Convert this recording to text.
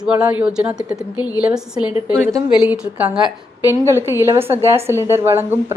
உஜ்வாலா யோஜனா திட்டத்தின் கீழ் இலவச சிலிண்டர் குறித்தும் வெளியிட்டிருக்காங்க. பெண்களுக்கு இலவச கேஸ் சிலிண்டர் வழங்கும்.